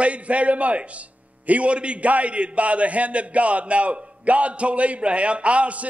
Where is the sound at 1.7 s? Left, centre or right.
Right.